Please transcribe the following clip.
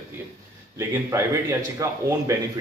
है, लेकिन प्राइवेट याचिका ओन बेनिफिट।